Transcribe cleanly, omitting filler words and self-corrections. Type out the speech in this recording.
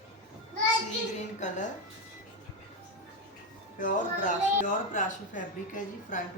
Sea green colour, pure brasso fabric ہے جی۔ Front.